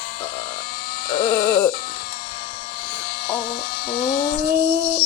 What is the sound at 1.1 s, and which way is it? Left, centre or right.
Sheep, centre.